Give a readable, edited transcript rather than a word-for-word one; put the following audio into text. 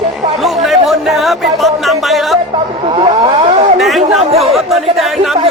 ลูกนายพลนะครับพี่ป๊อปนำไปครับ แดงนำอยู่ครับตอนนี้แดงนำอยู่